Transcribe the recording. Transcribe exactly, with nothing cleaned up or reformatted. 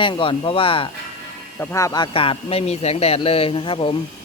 งก่อนเพราะว่า สภาพอากาศไม่มีแสงแดดเลยนะครับผม